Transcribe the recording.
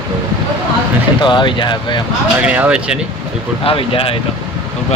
તો આવી જાય ભાઈ આમ. આગળ આવે છે નહીં રિપોર્ટ. આવી જાય તો.